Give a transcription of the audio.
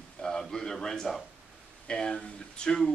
Blew their brains out. And two